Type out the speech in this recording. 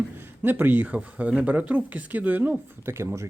Не приїхав, не бере трубки, скидує, ну, таке, може.